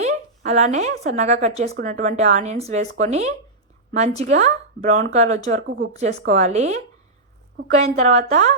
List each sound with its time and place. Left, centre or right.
0.0 s speech: right
5.6 s a woman's voice: right
6.0 s speech: right